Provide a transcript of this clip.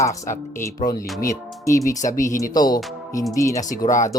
At apron limit. Ibig sabihin nito, hindi na sigurado.